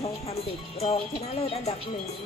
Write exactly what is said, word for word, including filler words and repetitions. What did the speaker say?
ทองคำเด็กรองชนะเลิศอันดับหนึ่ง